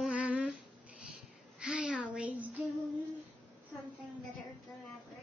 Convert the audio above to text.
I always do something better than ever.